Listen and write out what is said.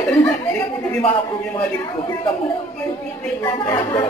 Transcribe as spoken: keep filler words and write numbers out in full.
Hindi, hindi ma-approve yung mga link ko. Bilisan mo.